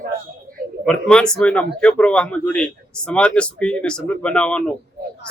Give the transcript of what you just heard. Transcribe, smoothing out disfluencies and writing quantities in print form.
વર્તમાન સમયના મુખ્ય પ્રવાહમાં જોડી સમાજને સુખી અને સમૃદ્ધ બનાવવાનો.